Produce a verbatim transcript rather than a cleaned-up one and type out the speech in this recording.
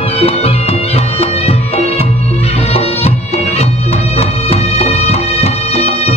(no speech)